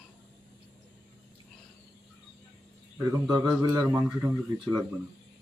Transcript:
এরকম তরকারি পেলে আর মাংস টাংস কিচ্ছু লাগবে না।